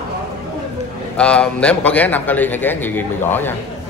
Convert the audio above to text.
Nếu mà có ghé Nam Cali hãy ghé Ghiền Mì Gõ nha.